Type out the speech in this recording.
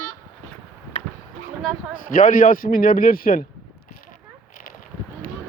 Bundan sonra Gel Yasmin, yiyebilirsin.